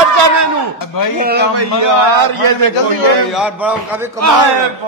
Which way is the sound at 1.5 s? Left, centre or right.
Right.